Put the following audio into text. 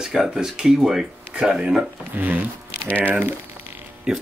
It's got this keyway cut in it, and if